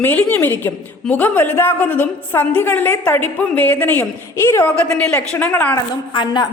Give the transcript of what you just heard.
മെലിഞ്ഞുമിരിക്കും. മുഖം വലുതാകുന്നതും സന്ധികളിലെ തടിപ്പും വേദനയും ഈ രോഗത്തിന്റെ ലക്ഷണങ്ങളാണെന്നും അന്ന.